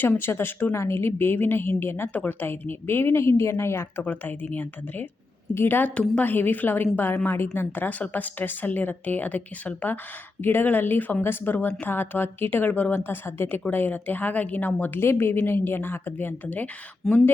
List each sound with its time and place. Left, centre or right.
0.0 s a woman's voice: left
4.0 s a woman's voice: left
5.9 s a woman's voice: centre
6.2 s a woman's voice: left
13.0 s a woman's voice: left
14.8 s a woman's voice: left
17.0 s speech: centre